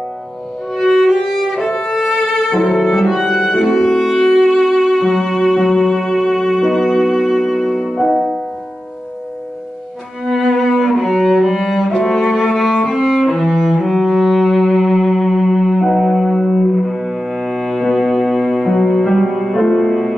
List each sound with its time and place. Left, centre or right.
0.7 s music: centre
1.7 s violin: centre
2.0 s music: centre
10.2 s cello: centre
17.7 s music: centre